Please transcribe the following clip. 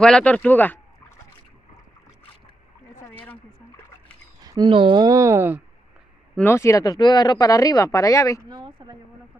Fue la tortuga. Ya sabieron quizás. No. No, si la tortuga agarró para arriba, para allá, ve. No, se la llevó la.